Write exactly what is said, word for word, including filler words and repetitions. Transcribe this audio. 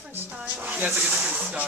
Different style. Yeah, it's like a different style.